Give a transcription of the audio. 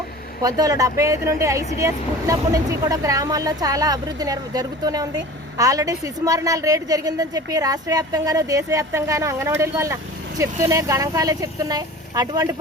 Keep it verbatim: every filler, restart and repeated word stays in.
పంతొమ్మిది వందల డెబ్బై ఐదు నుండి ఐసిడిఎస్ పుట్టినప్పటి నుంచి కూడా గ్రామాల్లో చాలా అభివృద్ధి నిర్వ జరుగుతూనే ఉంది. ఆల్రెడీ శిశు మరణాల రేటు జరిగిందని చెప్పి రాష్ట్ర వ్యాప్తంగానూ దేశవ్యాప్తంగానూ అంగన్వాడీల వల్ల చెప్తూనే గణాంకాలే చెప్తున్నాయి. అటువంటి.